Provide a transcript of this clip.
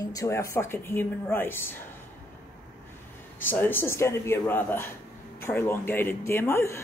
To our fucking human race. So this is going to be a rather prolongated demo.